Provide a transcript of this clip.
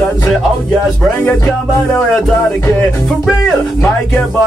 And say, oh yes, bring it, come by the way, for real, Mikey boy.